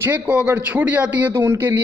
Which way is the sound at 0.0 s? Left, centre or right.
Right.